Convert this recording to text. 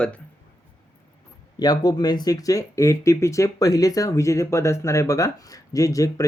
याकूब मेन्सिकचे ATPचे पहिलेच विजेतेपद असणार आहे बघा, जे झेक.